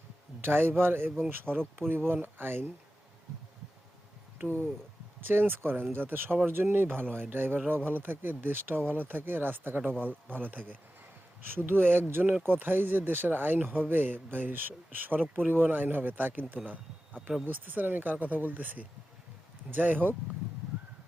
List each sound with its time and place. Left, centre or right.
0.4 s speech: right
1.5 s speech: centre
1.9 s speech: right
5.3 s speech: right
16.6 s a sound: right
17.4 s speech: right